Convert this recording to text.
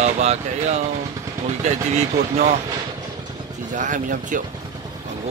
Và một cái kệ tivi cột nho trị giá 25 triệu.